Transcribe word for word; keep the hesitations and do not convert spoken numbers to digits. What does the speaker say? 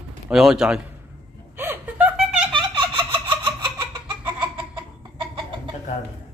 Ôi ôi trời.